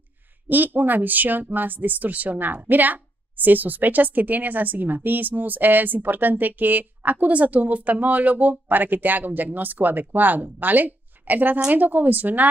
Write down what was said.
y una visión más distorsionada. Mira, si sospechas que tienes astigmatismos, es importante que acudas a tu oftalmólogo para que te haga un diagnóstico adecuado, ¿vale? El tratamiento convencional